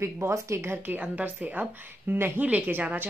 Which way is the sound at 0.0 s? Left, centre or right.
Right.